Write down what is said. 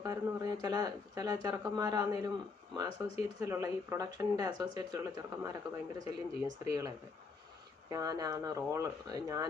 ക്കാരെന്ന് പറഞ്ഞാൽ ചില ചില ചെറുക്കന്മാരാന്നേലും അസോസിയേറ്റ്സിലുള്ള ഈ പ്രൊഡക്ഷന്റെ അസോസിയേറ്റ്സിലുള്ള ചെറുക്കന്മാരൊക്കെ ഭയങ്കര ശല്യം ചെയ്യും സ്ത്രീകളെയൊക്കെ. ഞാനാണ് റോള്, ഞാൻ.